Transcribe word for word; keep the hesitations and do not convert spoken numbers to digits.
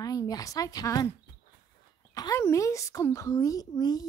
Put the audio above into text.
Yes, I can. I missed completely.